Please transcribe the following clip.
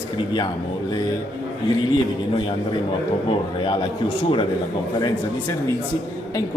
Scriviamo i rilievi che noi andremo a proporre alla chiusura della conferenza di servizi e in